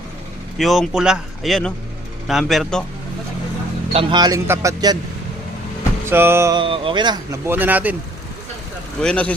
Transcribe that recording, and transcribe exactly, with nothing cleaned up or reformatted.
Yung pula, ayan no. Number two. Tanghaling tapat yan. So, okay na. Nabuo na natin. Buo na si.